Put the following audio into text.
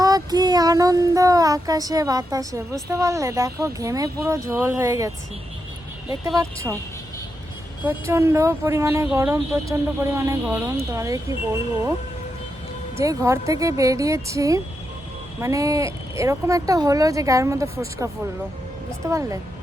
কি আনন্দ আকাশে বাতাসে, বুঝতে পারলে? দেখো ঘেমে পুরো ঝোল হয়ে গেছে, দেখতে পাচ্ছ? প্রচণ্ড পরিমাণে গরম, প্রচণ্ড পরিমাণে গরম। তোমাদের কি বলবো, যে ঘর থেকে বেরিয়েছি মানে এরকম একটা হলো যে গায়ের মধ্যে ফোসকা পড়লো, বুঝতে পারলে?